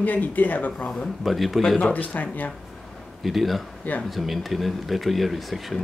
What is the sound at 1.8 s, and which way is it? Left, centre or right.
Speech, left.